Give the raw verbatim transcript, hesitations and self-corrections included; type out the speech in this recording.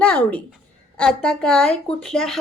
आवडी. आता काय कुठल्या.